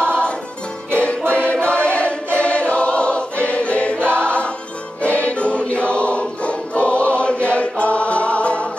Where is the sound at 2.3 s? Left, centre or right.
Left.